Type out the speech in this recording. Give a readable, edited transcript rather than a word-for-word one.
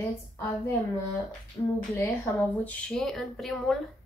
Avem nuble, am avut și în primul.